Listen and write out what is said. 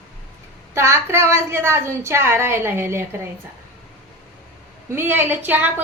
तर 11 वाजले तर अजून चहा राहिला ह्या लेकरायचा. मी यायला चहा पण.